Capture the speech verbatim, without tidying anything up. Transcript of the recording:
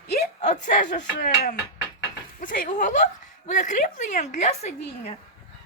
І оце ж е, оцей уголок буде кріпленням для сидіння.